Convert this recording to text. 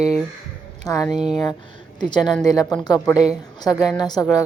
आणि तिच्या नंदेला पण कपडे, सगळ्यांना सगळं.